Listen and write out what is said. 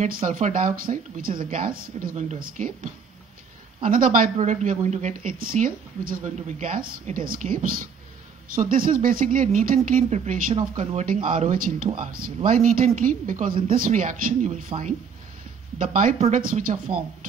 Get sulfur dioxide, which is a gas, it is going to escape. Another byproduct, we are going to get HCl, which is going to be gas, it escapes. So this is basically a neat and clean preparation of converting ROH into RCl. Why neat and clean? Because in this reaction you will find the byproducts which are formed.